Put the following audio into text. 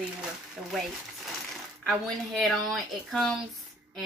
Worth the wait. I went ahead on. It comes.